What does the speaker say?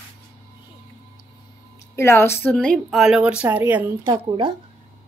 ఇలా వస్తుంది all over sari అంతా కూడా.